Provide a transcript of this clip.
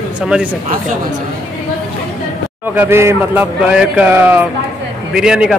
समझ ही सकते हो क्या बोल सकते। लोग अभी मतलब एक बिरयानी का।